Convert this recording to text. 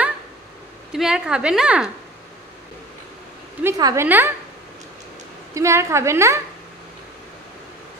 তুমি আর খাবে না? তুমি খাবে না? তুমি আর খাবে না?